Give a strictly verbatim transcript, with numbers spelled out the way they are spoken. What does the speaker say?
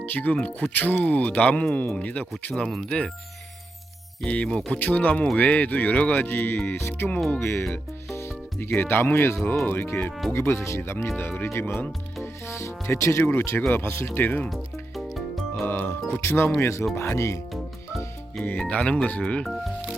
지금 고추나무입니다. 고추나무인데 이 뭐 고추나무 외에도 여러 가지 식중목에 이게 나무에서 이렇게 목이버섯이 납니다. 그러지만 대체적으로 제가 봤을 때는 어, 고추나무에서 많이 이 나는 것을.